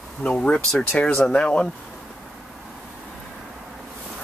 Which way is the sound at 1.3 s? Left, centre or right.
Centre.